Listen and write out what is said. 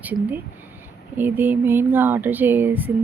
వచ్చింది. ఇది మెయిన్గా ఆర్డర్ చేసింది.